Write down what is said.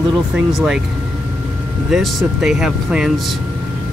Little things like this that they have plans.